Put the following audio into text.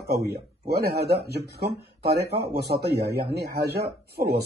قوية. وعلى هذا جبت لكم طريقة وسطية، يعني حاجة في الوسط.